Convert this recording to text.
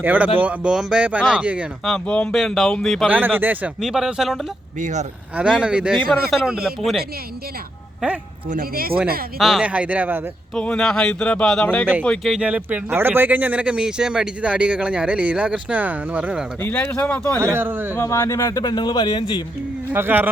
എവിടെ? ബോംബെ, പനാജിയൊക്കെയാണോ? ആ, ബോംബെ ഉണ്ടാവും. നീ പറയുന്ന വിദേശം. നീ പറയുന്ന സ്ഥലം ഉണ്ടല്ലോ. ബീഹാർ. അതാണ് വിദേശം. നീ പറയുന്ന സ്ഥലം ഉണ്ടല്ലോ, പൂനെ. ഇന്ത്യയിലാ. ഏ? പൂനെ, പൂനെ, ഹൈദരാബാദ്. പൂനെ, ഹൈദരാബാദ്, അവിടെയൊക്കെ പോയി കഴിഞ്ഞാല് പെണ്ണ് അവിടെ പോയി കഴിഞ്ഞാൽ നിനക്ക് മീശയും പഠിച്ച് താടിയൊക്കെ കളഞ്ഞ ആരെ ലീലാകൃഷ്ണ എന്ന് പറഞ്ഞു നടക്കാം. ലീലാകൃഷ്ണ മാത്രമല്ല, മാന്യമായിട്ട് പെണ്ണുങ്ങൾ വരികയും ചെയ്യും. കാരണം.